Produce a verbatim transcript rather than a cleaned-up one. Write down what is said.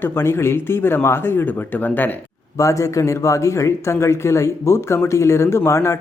பணிகளில் தீவிரமாக ஈடுபட்டு வந்தனர். பாஜக நிர்வாகிகள் தங்கள் கிளை பூத் கமிட்டியிலிருந்து மாநாட்டு.